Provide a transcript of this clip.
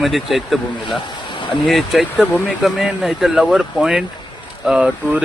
मध्ये चैत्यभूमीला आणि हे चैत्यभूमी कमी नाही तर lover point tour.